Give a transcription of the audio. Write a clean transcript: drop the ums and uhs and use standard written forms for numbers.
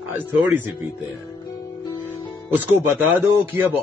आज थोड़ी सी पीते हैं। उसको बता दो कि अब।